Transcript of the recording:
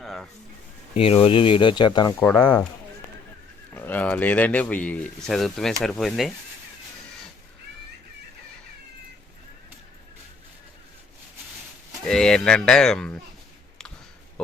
ఈరోజు వీడియో చేతానికి కూడా లేదండి, చదువుతమే సరిపోయింది. ఏంటంటే.